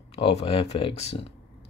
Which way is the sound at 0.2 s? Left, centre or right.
Left.